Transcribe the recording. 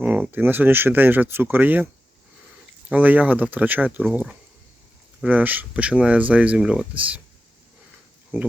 От. І на сьогоднішній день вже цукор є, але ягода втрачає тургор. Вже аж починає заізюмлюватись.